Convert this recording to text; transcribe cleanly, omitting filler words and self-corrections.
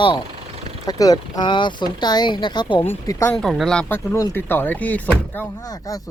ถ้าเกิดสนใจนะครับผมติดตั้งกล่องดันรางป้ายรุ่นติดต่อได้ที่ 095 9